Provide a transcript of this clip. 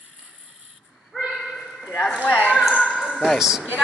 Get out of the way. Nice.